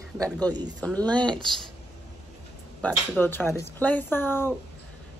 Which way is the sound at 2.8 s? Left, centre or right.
Centre.